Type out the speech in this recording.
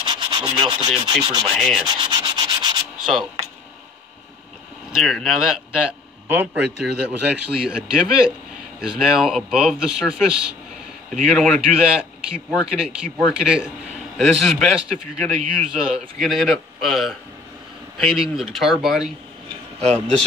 I'll melt the damn paper to my hand. So there, now that bump right there that was actually a divot is now above the surface. And you're gonna want to do that. Keep working it, keep working it. And this is best if you're gonna use, if you're gonna end up painting the guitar body. This